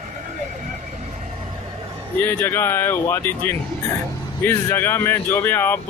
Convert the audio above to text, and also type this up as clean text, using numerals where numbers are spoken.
ये जगह है वादी जिन। इस जगह में जो भी आप